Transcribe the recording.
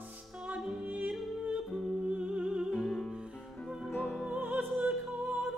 したミルクわずか。